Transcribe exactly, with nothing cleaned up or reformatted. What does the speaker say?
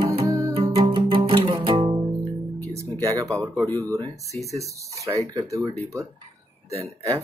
कि इसमें क्या क्या power chord use हो रहे हैं। सी से स्लाइड करते हुए डी पर, then F.